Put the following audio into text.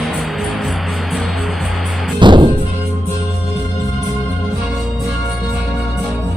(no speech)